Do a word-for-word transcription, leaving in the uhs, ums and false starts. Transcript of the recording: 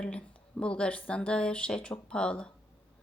Bulgaristan'da her şey çok pahalı.